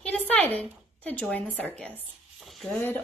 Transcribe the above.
He decided to join the circus. Good